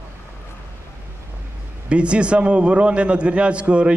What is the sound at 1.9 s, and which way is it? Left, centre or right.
A man's voice, centre.